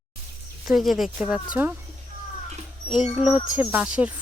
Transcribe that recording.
তো এই যে দেখতে পাচ্ছ, এইগুলো হচ্ছে বাঁশের।